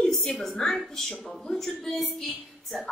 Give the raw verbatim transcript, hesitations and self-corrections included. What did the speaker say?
І всі ви знаєте, що Павло Чудинський – це